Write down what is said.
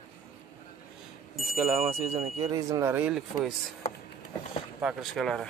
Diskalar hammasi o'ziniki, rezinlari 50% покрышка lari.